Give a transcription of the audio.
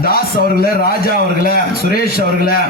தாஸ் அவர்களே, ராஜா அவர்களே, சுரேஷ் அவர்களே.